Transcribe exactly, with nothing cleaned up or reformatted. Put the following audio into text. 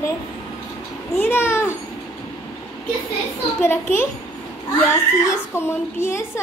Mira. ¿Qué es eso? ¿Espera qué? Y así es como empieza.